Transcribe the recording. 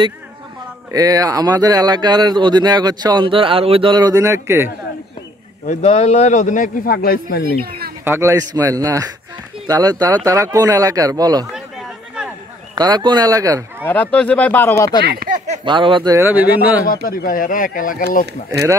আমাদের এলাকার অধিনায়ক হচ্ছে অন্তর, আর ওই দলের অধিনায়ক কে? ওই দলের অধিনায়ক কি পাগলা ইসমাইল নেই? পাগলা ইসমাইল না। তাহলে তারা কোন এলাকার বলো? তারা কোন এলাকার? এরা তো হচ্ছে ভাই 12 বাতারি। 12 বাতারি, এরা বিভিন্ন বাতারি ভাই, এরা এক এলাকার লোক না। এরা।